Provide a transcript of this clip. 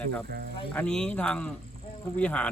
นะครับ อันนี้ทางผู้บริหาร